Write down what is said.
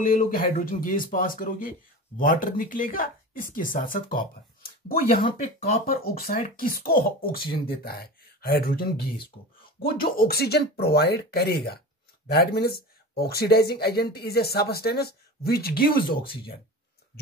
ले लोगे, hydrogen gas pass करोगे, वाटर निकलेगा, इसके साथ साथ कॉपर। वो यहां पे कॉपर ऑक्साइड किसको ऑक्सीजन देता है? हाइड्रोजन गैस को। वो जो ऑक्सीजन प्रोवाइड करेगा, that means oxidizing agent is a substance which gives oxygen.